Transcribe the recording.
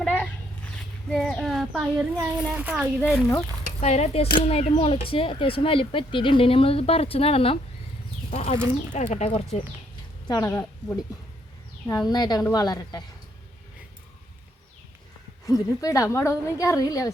നമ്മുടെ പയർ ഞാൻ ഇങ്ങനെ പാകിയതായിരുന്നു. പയർ അത്യാവശ്യം നന്നായിട്ട് മുളച്ച് അത്യാവശ്യം വലിപ്പം എത്തിയിട്ടുണ്ട്. ഇനി നമ്മളിത് പറിച്ച് നടണം. അപ്പോൾ അതിനും കിടക്കട്ടെ കുറച്ച് ചാണകപ്പൊടി, നന്നായിട്ട് അങ്ങോട്ട് വളരട്ടെ. ഇതിനിപ്പോൾ ഇടാൻ പാടോന്ന് എനിക്കറിയില്ല.